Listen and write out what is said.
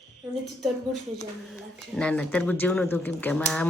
મને તો તરબૂચ જેવું લાગશે. ના ના, તરબૂચ જેવું નહોતું, કેમ કે આમાં.